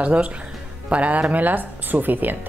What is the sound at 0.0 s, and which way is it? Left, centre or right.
Speech, right.